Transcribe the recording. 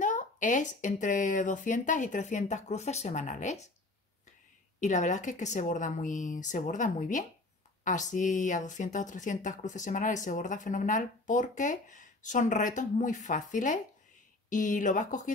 Es entre 200 y 300 cruces semanales. Y la verdad es que se borda muy bien. Así a 200 o 300 cruces semanales se borda fenomenal porque son retos muy fáciles y lo vas cogiendo.